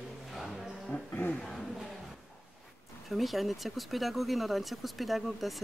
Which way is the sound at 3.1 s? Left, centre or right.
Centre.